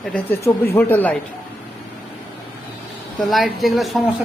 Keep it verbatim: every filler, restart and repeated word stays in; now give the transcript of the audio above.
এটা হচ্ছে চব্বিশ ভোল্টের লাইট। তো লাইট যেগুলো সমস্যা।